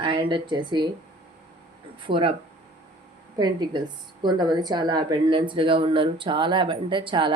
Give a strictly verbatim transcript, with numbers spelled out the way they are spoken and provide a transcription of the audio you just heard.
And వచ్చేసి four of pentacles. కొంతమంది చాలా అబెండెన్స్డ్గా ఉన్నారు, చాలా అంటే చాలా.